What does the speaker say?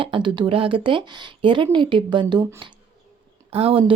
ಅದು ದೂರ ಆಗುತ್ತೆ. ಎರಡನೇ ಟಿಪ್ ಬಂದು ಆ ಒಂದು.